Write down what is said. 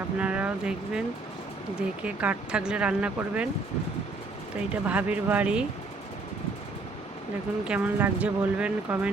আপনারাও দেখবেন, দেখে কাঠ থাকলে রান্না করবেন। তো এইটা ভাবির বাড়ি, দেখুন কেমন লাগছে বলবেন কমেন্ট।